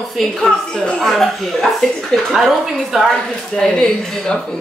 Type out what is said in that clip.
Think it's the armpits. I don't think it's the armpits there. I didn't do nothing.